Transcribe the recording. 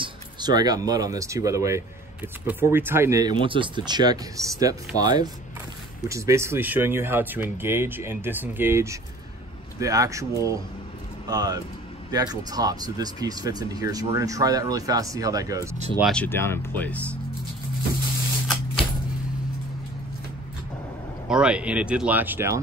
Sorry, I got mud on this too, by the way. It's before we tighten it, it wants us to check step 5, which is basically showing you how to engage and disengage the actual top. So this piece fits into here. So we're gonna try that really fast, see how that goes. To latch it down in place. All right, and it did latch down.